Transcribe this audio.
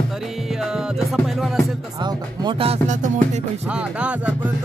तरी जसा पैलवान असेल तसं. हो का? मोठा असला तर मोठे पैसे. हा, 10,000 पर्यंत.